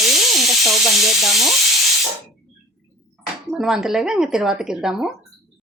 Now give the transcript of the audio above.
ఇంకా స్టవ్ బంద్ చేద్దాము. మనం అంతలేగా ఇంకా తర్వాతకి ఇద్దాము.